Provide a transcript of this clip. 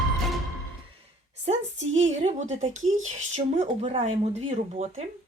Сенс цієї гри буде такий, що ми обираємо дві роботи.